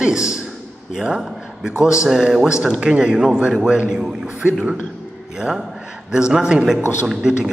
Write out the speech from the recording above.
This, yeah, because Western Kenya, you know very well, you fiddled, yeah. There's nothing like consolidating.